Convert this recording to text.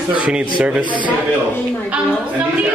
She needs service.